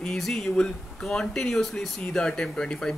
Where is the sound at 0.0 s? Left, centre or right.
Centre.